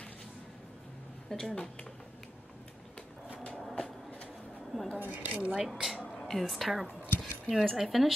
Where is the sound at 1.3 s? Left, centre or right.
Centre.